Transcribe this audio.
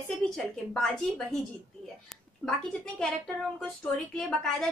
भी चल के बाजी वही जीतती है। बाकी जितने कैरेक्टर हैं उनको स्टोरी के लिए बाकायदा।